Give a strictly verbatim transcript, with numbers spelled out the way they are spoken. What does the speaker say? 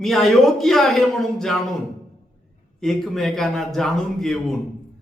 मी अयोग्य आहे म्हणून जाणून, एकमेकांना जाणून घेऊन.